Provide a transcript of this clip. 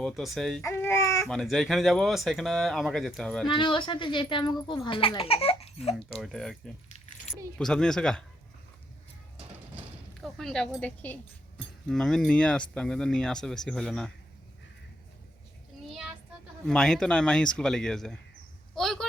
ও তো সেই মানে যেখানে যাব সেখানে আমাকে যেতে হবে আর কি। মানে ওর সাথে যেতে আমাকে খুব ভালো লাগে। তো ওইটাই আর কি। প্রসাদ নিয়ে এসো গা। কখন যাবো দেখি। আমি নিয়ে আসতাম, কিন্তু নিয়ে আসা বেশি হলো না। নিয়ে আসতে হতো। মাহি তো নাই, মাহি স্কুল পালিয়ে গিয়েছে। ওই।